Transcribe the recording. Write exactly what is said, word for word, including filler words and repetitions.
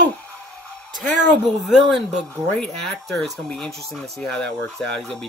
Terrible villain, but great actor. It's gonna be interesting to see how that works out. He's gonna be